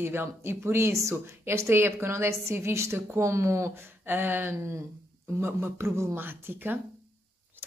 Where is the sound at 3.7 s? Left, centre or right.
Right.